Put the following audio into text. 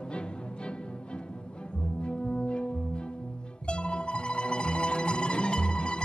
(no speech)